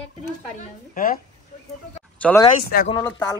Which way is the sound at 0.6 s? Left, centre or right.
Left.